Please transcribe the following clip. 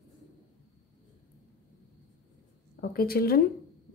Okay children.